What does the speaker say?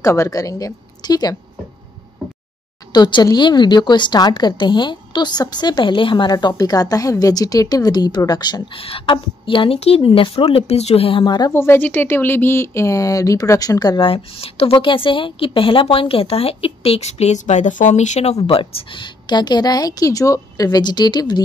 Cover करेंगे। ठीक है, तो चलिए वीडियो को स्टार्ट करते हैं। तो सबसे पहले हमारा टॉपिक आता है वेजिटेटिव रिप्रोडक्शन। अब यानी कि नेफ्रोलेपिस जो है हमारा वो वेजिटेटिवली भी रिप्रोडक्शन कर रहा है। तो वो कैसे है कि पहला पॉइंट कहता है it takes place by the formation of buds. क्या कह रहा है कि जो वेजिटेटिव